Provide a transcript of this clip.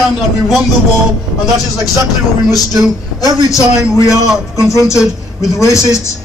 And we won the war, and that is exactly what we must do every time we are confronted with racists.